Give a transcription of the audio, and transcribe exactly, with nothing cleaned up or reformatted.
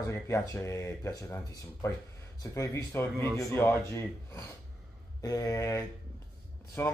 Che piace, piace tantissimo. Poi se tu hai visto il video di oggi, eh, sono